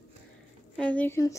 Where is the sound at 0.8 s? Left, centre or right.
Centre.